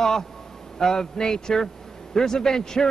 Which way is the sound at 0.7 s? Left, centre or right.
Centre.